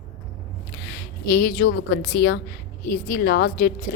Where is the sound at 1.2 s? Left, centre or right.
Left.